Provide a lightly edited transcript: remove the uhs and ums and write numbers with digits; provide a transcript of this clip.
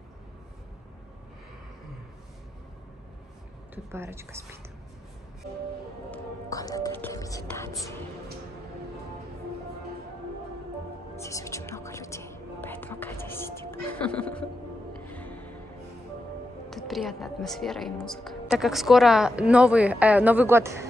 Тут парочка спит. Комната для медитации. Здесь очень много людей, поэтому Катя сидит. Тут приятная атмосфера и музыка. Так как скоро Новый год.